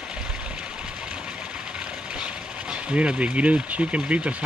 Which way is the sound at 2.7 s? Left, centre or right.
Right.